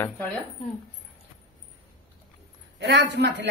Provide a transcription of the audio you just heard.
ଚଳିବ। ରାଜମା ଥିଲା।